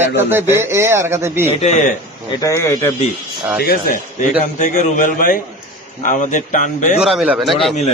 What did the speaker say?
একটাতে B A আর একটাতে B. এটা এ, এটা এ, এটা বি, ঠিক আছে? এখান থেকে রুবেল ভাই আমাদের টানবে, জোড়া মিলাবে নাকি? জোড়া।